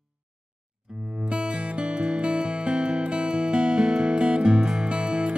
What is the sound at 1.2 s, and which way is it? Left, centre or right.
Music, right.